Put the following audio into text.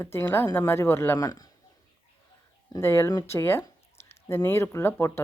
பார்த்தீங்களா, இந்த மாதிரி ஒரு லெமன், இந்த எலுமிச்சையை இந்த நீருக்குள்ளே போட்டு.